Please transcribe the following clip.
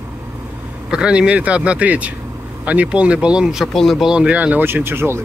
По крайней мере, это 1/3, а не полный баллон, потому что полный баллон реально очень тяжелый.